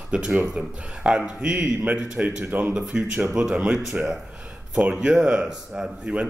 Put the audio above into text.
The two of them. And he meditated on the future Buddha, Maitreya, for years, and he went